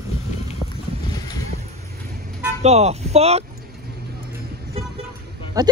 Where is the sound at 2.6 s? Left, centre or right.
Centre.